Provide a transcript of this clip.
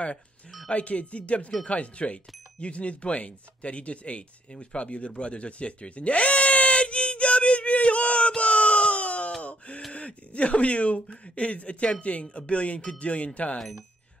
Alright, kids, ZW's gonna concentrate using his brains that he just ate. And it was probably your little brothers or sisters. And ZW is really horrible! ZW is attempting a billion cajillion times.